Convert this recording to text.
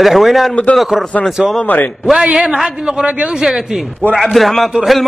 Madaxweynahan muddada kororsanan sooma marin. Waayahe, maxaad dimuqraadiyad u sheegatiin? War Cabdiraxmaan Tuurxil.